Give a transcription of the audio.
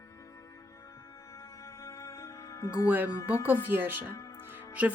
Głęboko wierzę, że